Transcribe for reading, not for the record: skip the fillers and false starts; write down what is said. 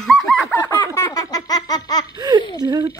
جات.